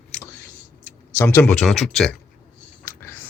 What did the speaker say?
삼천포 전어축제.